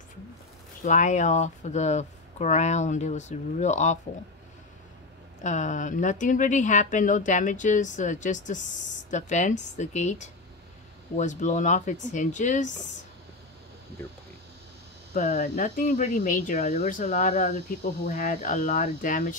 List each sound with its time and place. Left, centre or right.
0.8 s speech: left
5.4 s speech: left
15.1 s speech: left